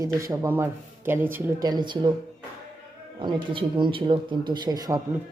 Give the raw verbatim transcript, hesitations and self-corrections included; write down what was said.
এদের সব আমার ক্যালি ছিল, ট্যালি ছিল, অনেক কিছু গুণ ছিল, কিন্তু সেই সব।